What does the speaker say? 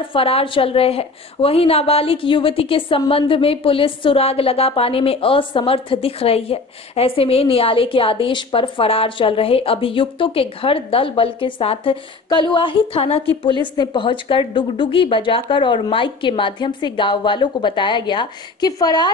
फरार चल रहे हैं। वहीं नाबालिग युवती के संबंध में पुलिस सुराग लगा पाने में असमर्थ दिख रही है। ऐसे में न्यायालय के आदेश पर फरार चल रहे अभियुक्तों के घर दल बल के साथ कलुआही थाना की पुलिस ने पहुंचकर डुगडुगी बजाकर और माइक के माध्यम से गांव वालों को बताया गया कि फरार।